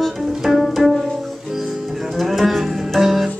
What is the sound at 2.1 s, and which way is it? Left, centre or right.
Music, centre.